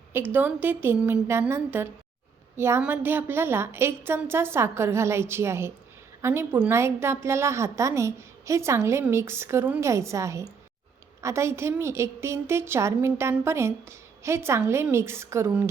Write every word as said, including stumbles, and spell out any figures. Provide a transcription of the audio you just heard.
एक दोन ते तीन मिनिटांनंतर यामध्ये आपल्याला एक चमचा साखर घालायची आहे आणि पुन्हा एकदा आपल्याला हाताने हे चांगले मिक्स करून घ्यायचं आहे. आता इथे मी एक तीन ते चार मिनिटांपर्यंत हे चांगले मिक्स करून.